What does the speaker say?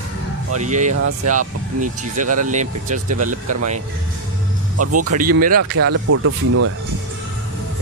और ये यहाँ से आप अपनी चीज़ें वगैरह लें, पिक्चर्स डेवलप करवाएं। और वो खड़ी है, मेरा ख्याल है पोर्टोफिनो है।